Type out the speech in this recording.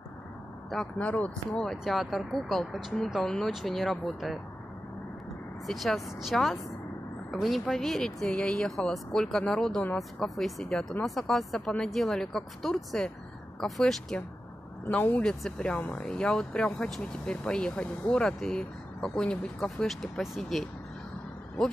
Так, народ, снова театр кукол. Почему-то он ночью не работает. Сейчас час. Вы не поверите, я ехала, сколько народу у нас в кафе сидят. У нас, оказывается, понаделали, как в Турции, кафешки на улице прямо. Я вот прям хочу теперь поехать в город и в какой-нибудь кафешке посидеть. В